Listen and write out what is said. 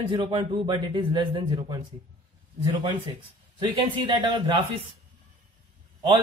0.2, but it is less than 0.6. So you can see that our graph is all